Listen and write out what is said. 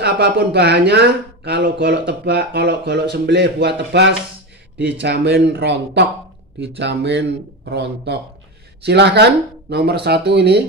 Apapun bahannya, kalau golok tebak, kalau golok sembelih buat tebas, dijamin rontok, dijamin rontok. Silahkan nomor 1 ini.